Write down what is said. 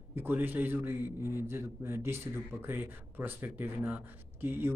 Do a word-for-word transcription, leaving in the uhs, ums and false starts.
इ कॉलेज ला इजुरी जे डिस दुप खै प्रोस्पेक्टिव ना कि।